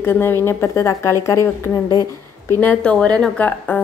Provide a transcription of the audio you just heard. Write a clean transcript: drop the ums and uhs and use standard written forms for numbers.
പിന്നെ ഇപ്പുറത്ത് തക്കാളിക്കറി വെക്കുന്നുണ്ട്. പിന്നെ തോരനൊക്കെ.